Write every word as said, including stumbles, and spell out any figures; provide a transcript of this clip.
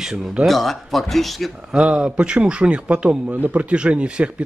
Да? Да, фактически. А почему ж у них потом на протяжении всех